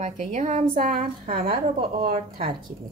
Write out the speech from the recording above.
که یه همزن همه رو با آرد ترکیب.